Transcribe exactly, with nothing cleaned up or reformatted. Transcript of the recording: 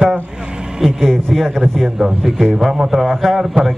Y que siga creciendo. Así que vamos a trabajar para